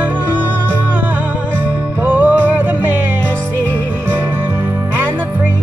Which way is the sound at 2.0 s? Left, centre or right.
Right.